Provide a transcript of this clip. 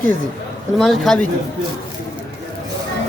KG, তাহলে মানুষ খাবি কি?